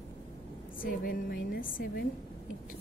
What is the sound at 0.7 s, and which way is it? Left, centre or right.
A woman's voice, left.